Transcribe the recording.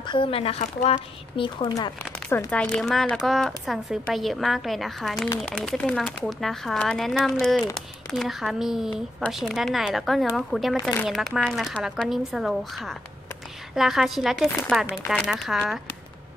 เพิ่มแล้วนะคะ เพราะว่ามีคนแบบสนใจเยอะมากแล้วก็สั่งซื้อไปเยอะมากเลยนะคะ นี่อันนี้จะเป็นมังคุดนะคะ แนะนำเลยนี่นะคะ มีball chain ด้านในแล้วก็เนื้อมังคุดเนี่ยมันจะเนียนมากๆนะคะ แล้วก็นิ่ม slow ค่ะ ราคาชิ้นละ 70 บาทเหมือนกันนะคะ